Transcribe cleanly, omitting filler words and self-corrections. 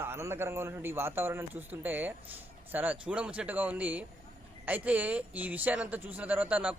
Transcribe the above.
ఆనందకరంగా ఉన్నటువంటి ఈ వాతావరణం చూస్తుంటే చాలా చూడముచ్చటగా ఉంది. అయితే ఈ విషయాన్నంతా చూసిన తర్వాత నాకు